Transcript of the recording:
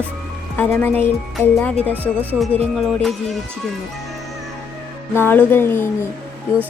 അരമനയിൽ എല്ലാവിധ സുഖസൗകര്യങ്ങളോടെ ജീവിച്ചിരുന്നു. നാളുകൾ നീങ്ങി.